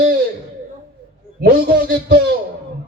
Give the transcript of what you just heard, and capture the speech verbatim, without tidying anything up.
ಮುಳುಗೋಗಿತ್ತು.